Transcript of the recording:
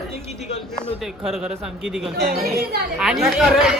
किती गर्लफ्रेंड होते? खरं खरं सांग, किती गर्लफ्रेंड होते? आणि.